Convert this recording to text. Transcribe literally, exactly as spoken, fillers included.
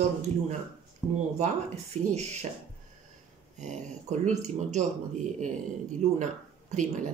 Giorno di luna nuova e finisce eh, con l'ultimo giorno di, eh, di luna prima della